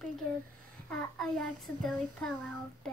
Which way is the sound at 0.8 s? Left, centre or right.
Centre.